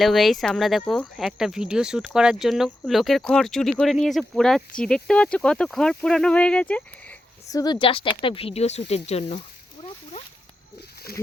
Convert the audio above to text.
Hello guys, আমরা দেখো একটা ভিডিও শ্যুট করার জন্য লোকের খড় চুরি করে নিয়ে এসে পোড়াচ্ছি। দেখতে পাচ্ছ কত খড় পোড়ানো হয়ে গেছে, শুধু জাস্ট একটা ভিডিও শ্যুটের জন্য।